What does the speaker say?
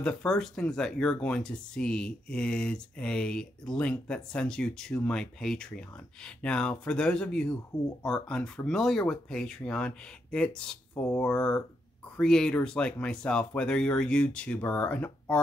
The first things that you're going to see is a link that sends you to my Patreon. Now, for those of you who are unfamiliar with Patreon, it's for creators like myself, whether you're a YouTuber, an